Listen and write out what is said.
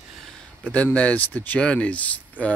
But then there's the journeys.